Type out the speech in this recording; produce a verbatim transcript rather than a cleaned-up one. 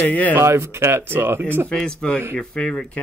Yeah. Five cat songs. In, in Facebook, your favorite cat.